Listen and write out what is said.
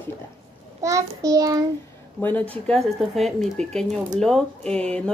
Gracias. Bueno, chicas, esto fue mi pequeño vlog. No.